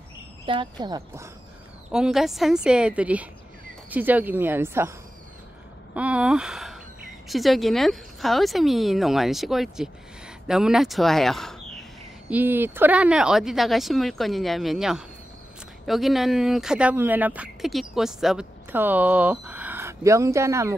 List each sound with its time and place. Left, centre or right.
0.5 s speech: centre
1.9 s a woman's voice: centre
5.9 s a woman's voice: centre